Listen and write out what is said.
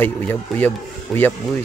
Ay, uyab, uyab, uyab, guys.